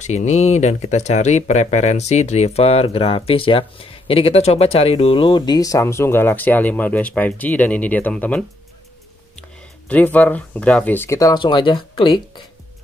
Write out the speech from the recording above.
Sini dan kita cari preferensi driver grafis ya. Ini kita coba cari dulu di Samsung Galaxy A52s 5G dan ini dia teman-teman. Driver grafis. Kita langsung aja klik.